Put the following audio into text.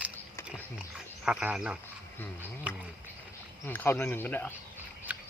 คักขนาดเนาะ เข้าหน่อยหนึ่งก็ได้อะ